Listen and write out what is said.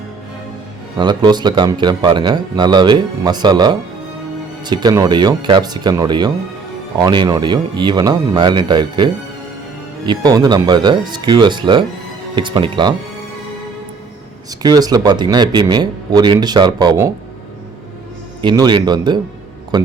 நல்லா க்ளோஸில் காமிக்கிறேன் பாருங்கள். நல்லாவே மசாலா சிக்கனோடையும் கேப்சிக்கனோடையும் ஆனியனோடையும் ஈவனாக மேரினேட் ஆகிருக்கு. இப்போ வந்து நம்ம இதை ஸ்க்யூவர்ஸில் ஃபிக்ஸ் பண்ணிக்கலாம். ஸ்க்யூவர்ஸில் பார்த்திங்கன்னா எப்பயுமே ஒரு எண்டு ஷார்ப்பாகவும் இன்னொரு எண்டு வந்து